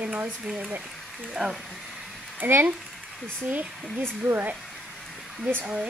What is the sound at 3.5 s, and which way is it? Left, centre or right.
Speech, right.